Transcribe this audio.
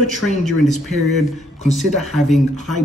Train during this period, consider having high